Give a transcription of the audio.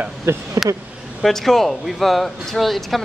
But it's cool. It's coming.